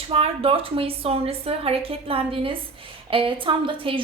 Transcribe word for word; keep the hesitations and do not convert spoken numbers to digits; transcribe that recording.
Var. dört Mayıs sonrası hareketlendiğiniz, e, tam da tecrübe